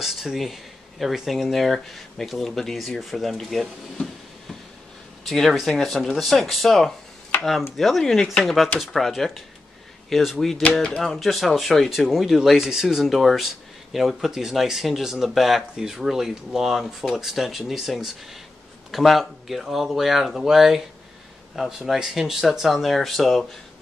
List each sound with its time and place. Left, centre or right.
0.0 s speech: centre
5.2 s speech: centre
12.4 s speech: centre